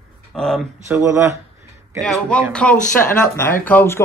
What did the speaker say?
So we'll get this while Carl's setting up now, Carl's got